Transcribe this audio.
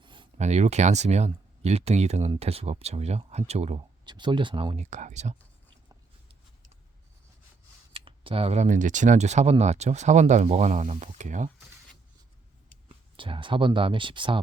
만약 이렇게 안 쓰면 1등, 2등은 될 수가 없죠. 그죠? 한쪽으로 지금 쏠려서 나오니까. 그죠? 자, 그러면 이제 지난주 4번 나왔죠? 4번 다음에 뭐가 나왔나 한번 볼게요. 자, 4번 다음에 14.